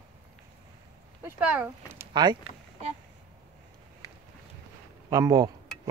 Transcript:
Which barrel? Eh? Yeah. One more.